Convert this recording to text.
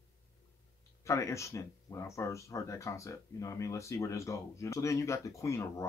Kind of interesting when I first heard that concept. You know what I mean? Let's see where this goes. You know? So then you got the Queen of Rock.